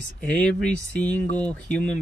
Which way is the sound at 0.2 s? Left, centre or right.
Centre.